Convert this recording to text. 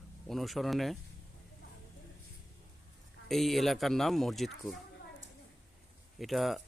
অনুসরণে এই এলাকার নাম মসজিদকুড়। এটা।